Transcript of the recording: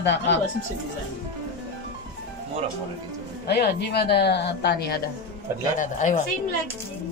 أيوه، same same design. Mura mura dito. أيوه، جيب هذا الثاني هذا. Padla? هذا أيوه. Same like this.